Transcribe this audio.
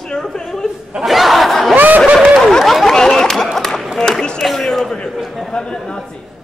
Sarah Palin? I like that. All right, this area over here. Effeminate Nazi.